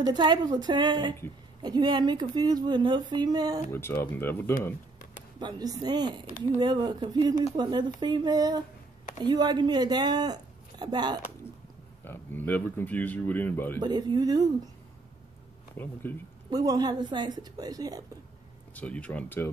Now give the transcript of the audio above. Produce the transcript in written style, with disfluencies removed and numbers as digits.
The tables will turn. Thank you. If you had me confused with another female. Which I've never done. But I'm just saying, if you ever confuse me for another female and you argue me down about... I've never confused you with anybody. But if you do, What I'm confused? We won't have the same situation happen. So you trying to tell